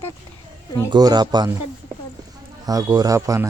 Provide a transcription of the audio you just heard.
गोरापान, हा गोरापान.